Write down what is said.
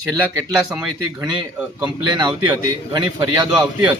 છેલ્લા કેટલા સમયથી ઘણી કમ્પ્લેન આવતી હતી, ઘણી ફરિયાદો આવતી હતી.